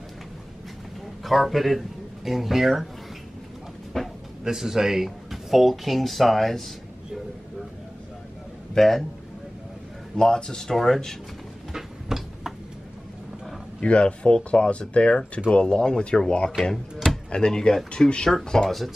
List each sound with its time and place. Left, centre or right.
1.2 s speech: centre
3.9 s music: centre
4.5 s speech: centre
8.7 s speech: centre
10.1 s speech: centre
11.7 s a sound: centre
13.7 s speech: left
16.7 s drawer open or close: centre
17.3 s speech: centre